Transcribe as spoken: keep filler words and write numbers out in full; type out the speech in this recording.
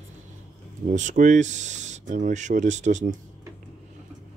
A little squeeze and make sure this doesn't.